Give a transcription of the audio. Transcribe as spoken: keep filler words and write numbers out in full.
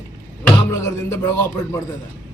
ರಾಮನಗರದಿಂದ Belagavi operate ಮಾಡ್ತಾ ಇದೆ.